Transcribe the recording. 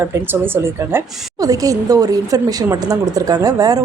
அப்படின்னு சொல்லியிருக்காங்க. இப்போதைக்கு இந்த ஒரு இன்ஃபர்மேஷன் மட்டும்தான் கொடுத்துருக்காங்க. வேறு.